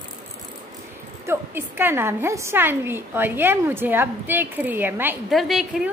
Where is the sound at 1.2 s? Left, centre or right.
Centre.